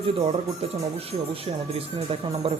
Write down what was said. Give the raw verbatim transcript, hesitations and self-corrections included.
যদি অর্ডার করতে চান, অবশ্যই অবশ্যই আমাদের স্ক্রিনে দেখানো নাম্বারে।